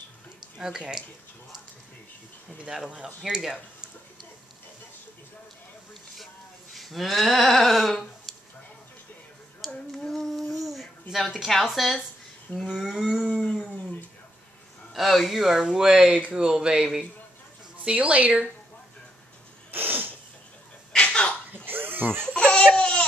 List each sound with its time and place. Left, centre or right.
0.6 s speech: centre
2.6 s speech: centre
6.7 s speech: centre
9.8 s a sound: centre
11.3 s speech: centre
13.4 s dog: centre
15.0 s speech: centre
17.8 s a woman's voice: right
19.7 s sneeze: right
20.9 s a sound: centre
21.6 s a sound: right
22.2 s laughter: centre